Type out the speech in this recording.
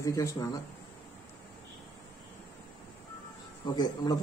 ആണ്. ഓക്കെ, നമ്മുടെ.